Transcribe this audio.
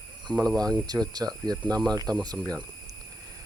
നമ്മൾ വാങ്ങിച്ചു വെച്ച വിയറ്റ്നാം മാൾട്ട മൊസമ്പിയാണ്.